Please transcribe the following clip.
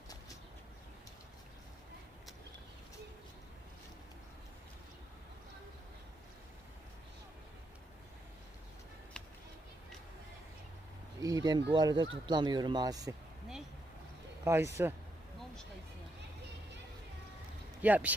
İyi, ben bu arada toplamıyorum Asi. Ne? Kayısı. Ne olmuş kayısıya? Ya bir şey.